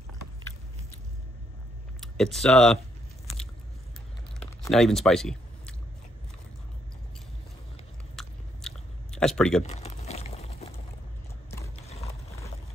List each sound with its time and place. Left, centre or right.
2.0 s speech: centre
4.5 s chewing: centre
8.2 s chewing: centre
9.6 s boiling: left
11.7 s mechanisms: left